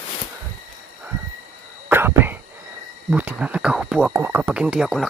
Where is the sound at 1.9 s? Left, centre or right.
Centre.